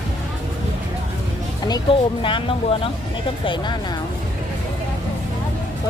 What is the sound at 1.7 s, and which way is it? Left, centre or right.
Speech, left.